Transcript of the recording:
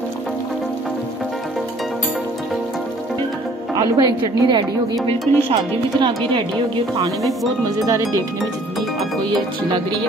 आलू भरे की चटनी रेडी हो गई, बिल्कुल ही शादियों की तरह आपकी रेडी होगी और खाने में बहुत मज़ेदार है। देखने में जितनी आपको ये अच्छी लग रही है।